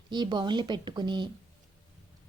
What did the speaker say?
ఈ బౌల్ని పెట్టుకుని.